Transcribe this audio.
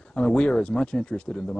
I mean, we are as much interested in